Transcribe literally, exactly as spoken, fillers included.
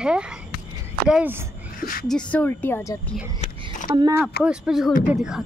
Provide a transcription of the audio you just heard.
है गाइस, जिससे उल्टी आ जाती है। अब मैं आपको इस पर झूल के दिखाता।